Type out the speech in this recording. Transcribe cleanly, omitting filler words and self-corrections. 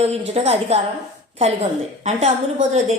ఉపయోగించుటకు అధికారం కలిగి ఉంది. అంటే అమ్ముల పొదుల.